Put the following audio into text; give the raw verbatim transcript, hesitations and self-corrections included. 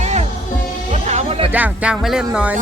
ก็จ้างจ้างไปเล่นหน่อย.